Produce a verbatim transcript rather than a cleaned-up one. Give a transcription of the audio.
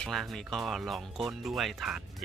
ข้างล่างนี้ก็รองก้นด้วยฐาน